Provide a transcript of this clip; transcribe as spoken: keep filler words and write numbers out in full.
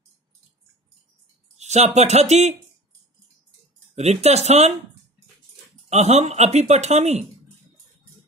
स पठति रिक्तस्थान अहम अपि पठामि।